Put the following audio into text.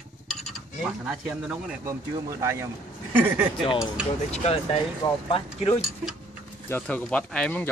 នេះ បាសនាឈាមទៅនោះនេះបើមិនជឿមើលដៃខ្ញុំ ចូល ចូលទៅឆ្កើដីក៏ប៉ះជ្រួច យកធ្វើកវត្តអែម។